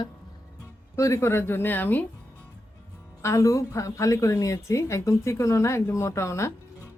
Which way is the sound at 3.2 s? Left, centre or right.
Left.